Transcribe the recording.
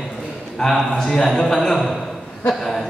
Masih ada Pak Nur.